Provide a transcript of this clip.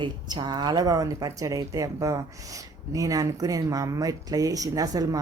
చాలా బాగుంది పచ్చడి అయితే. అబ్బా, నేను అనుకునేది మా అమ్మ ఎట్లా చేసింది అసలు. మా.